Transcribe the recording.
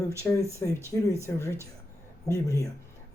Вивчається і втілюється в життя Біблія.